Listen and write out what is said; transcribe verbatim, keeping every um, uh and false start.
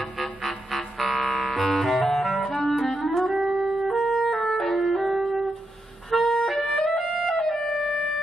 (no speech)